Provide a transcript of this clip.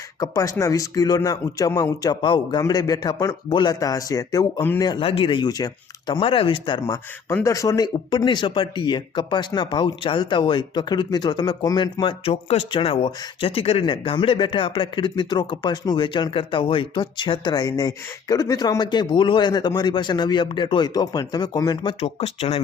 કપાસના 20 કિલોના ઊંચામાં ઊંચા ભાવ ગામડે બેઠા પણ બોલાતા હશે તેવું અમને લાગી રહ્યું છે. તમારા વિસ્તારમાં 1500ની ઉપરની સપાટીએ કપાસના ભાવ ચાલતા હોય તો ખેડૂત મિત્રો, તમે કોમેન્ટમાં ચોક્કસ જણાવો, જેથી કરીને ગામડે બેઠા આપણા ખેડૂત મિત્રો કપાસનું વેચાણ કરતા હોય તો છેતરાય નહીં. ખેડૂત મિત્રો, આમાં ક્યાંય ભૂલ હોય અને તમારી પાસે નવી અપડેટ હોય તો પણ તમે કોમેન્ટમાં ચોક્કસ જણાવી.